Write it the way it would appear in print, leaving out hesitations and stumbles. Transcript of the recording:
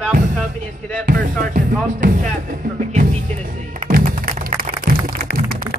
Alpha Company is Cadet First Sergeant Austin Chapman from McKenzie, Tennessee.